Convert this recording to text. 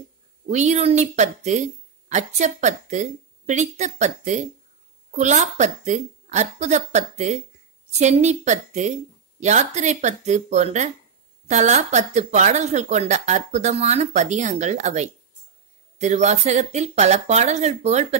உயிருண்ணிப்பத்து, அச்சப்பத்து, பிடித்தப்பத்து, குலாப்பத்து, அற்புதப்பத்து, சென்னிப்பத்து, யாத்திரைப்பத்து போன்ற தலா 10 பாடல்கள் கொண்ட அற்புதமான பதிகங்கள் அவை. திருவாசகத்தில் பல பாடல்கள் புகழ்.